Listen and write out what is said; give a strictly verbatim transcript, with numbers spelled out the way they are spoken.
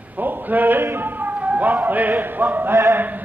Okay. One thing, one thing.